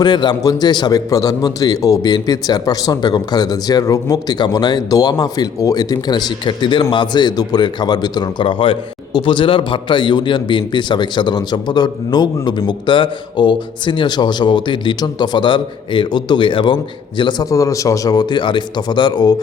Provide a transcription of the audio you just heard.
রামগঞ্জে সাবেক প্রধানমন্ত্রী ও বিএনপির চেয়ারপারসন বেগম খালেদা জিয়ার রোগমুক্তি কামনায় দোয়া মাহফিল ও এতিমখানা শিক্ষার্থীদের মাঝে দুপুরের খাবার বিতরণ করা হয়। উপজেলার ভাট্টা ইউনিয়ন বিএনপির সাবেক সাধারণ সম্পাদক নূর নবী মুক্তা ও সিনিয়র সহসভাপতি লিটন তফাদার এর উদ্যোগে এবং জেলা ছাত্রদলের সহসভাপতি আরিফ তফাদার ও